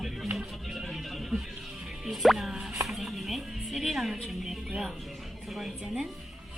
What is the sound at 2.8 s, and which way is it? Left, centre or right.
Music, centre.